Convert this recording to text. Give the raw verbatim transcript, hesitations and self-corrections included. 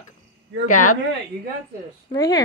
You're Gab. Brunette. You got this. Right here.